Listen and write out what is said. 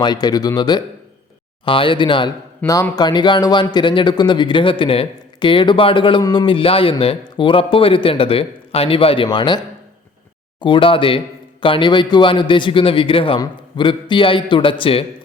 കരുതുന്നത്. ആയതിനാൽ നാം കണി കാണുവാൻ തിരഞ്ഞെടുക്കുന്ന വിഗ്രഹത്തിന് കേടുപാടുകളൊന്നുമില്ല എന്ന് ഉറപ്പുവരുത്തേണ്ടത് അനിവാര്യമാണ്. കൂടാതെ കണി വയ്ക്കുവാൻ ഉദ്ദേശിക്കുന്ന വിഗ്രഹം വൃത്തിയായി തുടച്ച്